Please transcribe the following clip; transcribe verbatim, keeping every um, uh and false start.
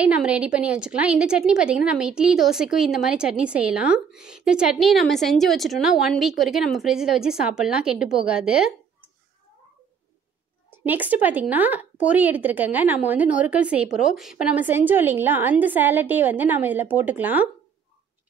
நம்ம ரெடி பண்ணி வச்சுக்கலாம். இந்த சட்னி பார்த்திங்கன்னா நம்ம இட்லி தோசைக்கும் இந்த மாதிரி சட்னி செய்யலாம். இந்த சட்னியை நம்ம செஞ்சு வச்சுட்டோம்னா ஒன் வீக் வரைக்கும் நம்ம ஃப்ரிட்ஜில் வச்சு சாப்பிட்லாம், கெட்டு போகாது. நெக்ஸ்ட்டு பார்த்திங்கன்னா பொரி எடுத்துருக்கேங்க. நம்ம வந்து நொறுக்கல் செய்ய போகிறோம். இப்போ நம்ம செஞ்சோம் இல்லைங்களா, அந்த சேலட்டே வந்து நம்ம இதில் போட்டுக்கலாம்.